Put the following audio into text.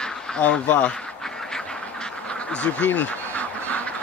of zucchini.